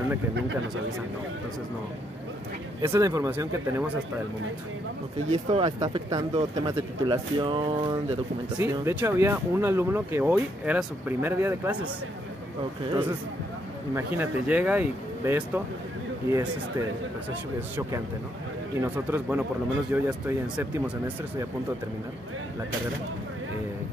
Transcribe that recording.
De que nunca nos avisan, ¿no? Entonces no. Esa es la información que tenemos hasta el momento. Ok, ¿y esto está afectando temas de titulación, de documentación? Sí, de hecho había un alumno que hoy era su primer día de clases. Entonces, imagínate, llega y ve esto y es choqueante, ¿no? Y nosotros, bueno, por lo menos yo ya estoy en séptimo semestre, estoy a punto de terminar la carrera.